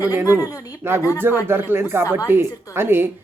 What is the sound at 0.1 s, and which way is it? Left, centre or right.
Speech, right.